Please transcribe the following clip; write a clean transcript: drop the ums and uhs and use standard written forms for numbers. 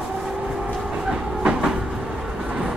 (no speech)